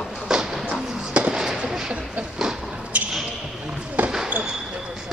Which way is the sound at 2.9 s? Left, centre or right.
Right.